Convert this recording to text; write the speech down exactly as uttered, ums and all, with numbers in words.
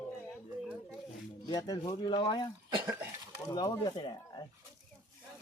બે ત્રણ છોકરીઓ લાવો અહીંયા. છોકરીઓ લાવો બે ત્રણ.